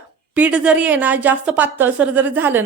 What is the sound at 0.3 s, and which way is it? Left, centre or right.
A woman's voice, centre.